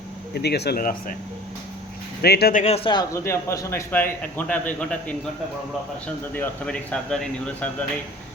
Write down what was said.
এদিকে চলে যাচ্ছে। তো এটা দেখা যাচ্ছে যদি অপারেশন প্রায় 1 ঘন্টা, 2 ঘন্টা, 3 ঘন্টা, বড় বড় অপারেশন যদি orthopaedic surgery, neuro surgery.